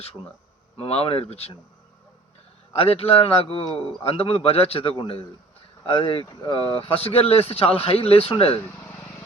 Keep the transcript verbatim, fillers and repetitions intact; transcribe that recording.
నేర్చుకున్నా, మా మామ నేర్పించిండు. అది ఎట్లా, నాకు అంతకుముందు బజాజ్ చేతక్ ఉండేది. అది ఫస్ట్ గేర్లో వేస్తే చాలా హై లేస్తుండేది అది.